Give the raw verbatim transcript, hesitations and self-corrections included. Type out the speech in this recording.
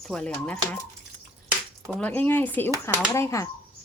ถั่วเหลืองนะคะ ปรุงรสง่ายๆซีอิ๊วขาวก็ได้ค่ะ